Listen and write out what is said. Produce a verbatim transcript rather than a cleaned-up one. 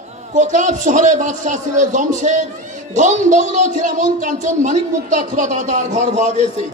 কোকাব শহরে বাদশাহ ছিল জমশেদ। ধন দৌলত হীরামন কাঞ্চন মানিক মুক্তা খোদা তার ঘর ভরা দিয়েছে।